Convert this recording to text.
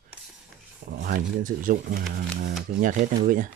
Bảo hành hướng dẫn sử dụng tiếng Nhật hết nha quý vị nhé.